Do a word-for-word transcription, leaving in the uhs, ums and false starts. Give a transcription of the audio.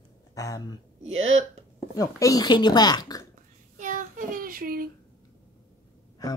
Um. Yep. No, hey, can you back? Yeah, I finished reading. Um.